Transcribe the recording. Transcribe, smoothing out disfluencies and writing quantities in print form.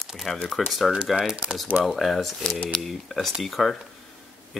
We have their quick starter guide as well as a SD card.